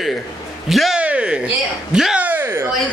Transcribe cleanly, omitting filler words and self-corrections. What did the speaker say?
Yeah! Yeah! Yeah!